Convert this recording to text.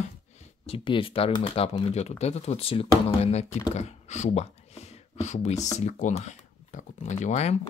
Теперь вторым этапом идет вот этот вот силиконовая накидка, шуба. Шуба из силикона. Так вот надеваем.